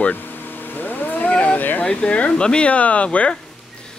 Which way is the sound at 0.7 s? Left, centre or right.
Left.